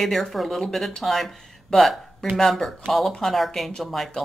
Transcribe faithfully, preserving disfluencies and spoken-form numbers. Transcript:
There for a little bit of time, but remember, call upon Archangel Michael.